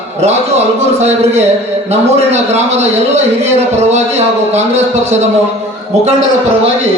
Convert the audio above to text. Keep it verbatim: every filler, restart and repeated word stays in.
ರಾಜು ಅಲ್ಗೂರ್ ಸಾಹೇಬರಿಗೆ ನಮ್ಮೂರಿನ ಗ್ರಾಮದ ಎಲ್ಲ ಹಿರಿಯರ ಪರವಾಗಿ ಹಾಗೂ ಕಾಂಗ್ರೆಸ್ ಪಕ್ಷದ ಮು- ಮುಖಂಡರ ಪರವಾಗಿ.